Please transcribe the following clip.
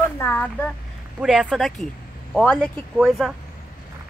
Apaixonada por essa daqui. Olha que coisa.